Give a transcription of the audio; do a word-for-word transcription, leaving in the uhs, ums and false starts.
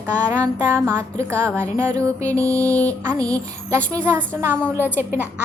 కారాంత మాతృక వర్ణరూపిణి అని లక్ష్మీ సహస్రనామంలో చెప్పిన.